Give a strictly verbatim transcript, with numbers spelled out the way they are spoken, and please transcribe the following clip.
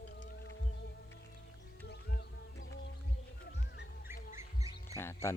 อ่าตอน